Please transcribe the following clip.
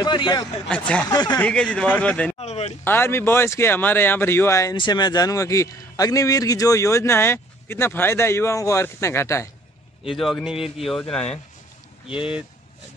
अच्छा ठीक है जी, बहुत बहुत धन्यवाद। आर्मी बॉयज के हमारे यहाँ पर युवा है, इनसे मैं जानूंगा कि अग्निवीर की जो योजना है कितना फायदा है युवाओं को और कितना घाटा है। ये जो अग्निवीर की योजना है ये।